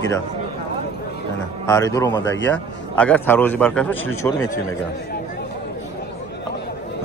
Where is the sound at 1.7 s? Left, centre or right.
Centre.